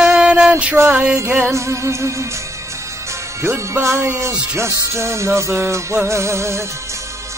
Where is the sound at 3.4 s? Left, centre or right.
Right.